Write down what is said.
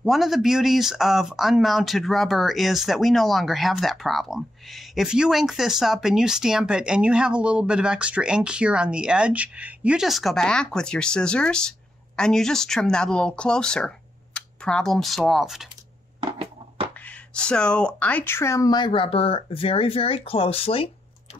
One of the beauties of unmounted rubber is that we no longer have that problem. If you ink this up and you stamp it and you have a little bit of extra ink here on the edge, you just go back with your scissors and you just trim that a little closer. Problem solved. So I trim my rubber very, very closely.